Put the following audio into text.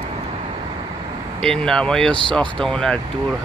این نمای ساختمون از دور.